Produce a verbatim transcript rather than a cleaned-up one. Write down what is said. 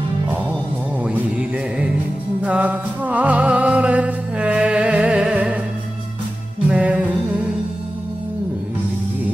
思い出に抱かれて眠り。